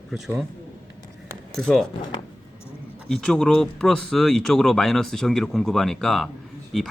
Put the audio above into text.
그렇죠. 그래서 이쪽으로 플러스, 이쪽으로 마이너스 전기를 공급하니까 이